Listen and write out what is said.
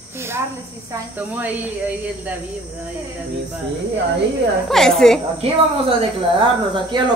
Tirarle cizaña. Tomó ahí el David, ahí el David. Sí, ahí, Pues sí. Aquí vamos a declararnos, aquí a lo